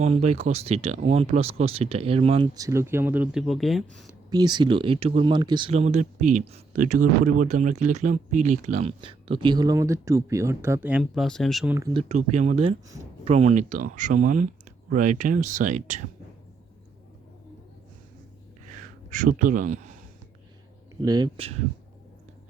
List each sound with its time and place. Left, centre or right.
0.0 s speech: right; by 3.8 s centre
4.3 s speech: centre
11.9 s speech: right
19.1 s speech: right
20.9 s speech: centre